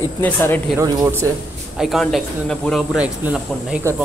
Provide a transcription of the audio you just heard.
इतने सारे ढेरों रिवॉर्ड्स है, I can't explain, मैं पूरा पूरा एक्सप्लेन आपको नहीं कर पाऊँ।